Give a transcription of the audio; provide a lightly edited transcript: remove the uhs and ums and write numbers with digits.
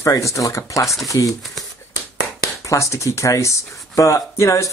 Very just like a plasticky case, but you know, it's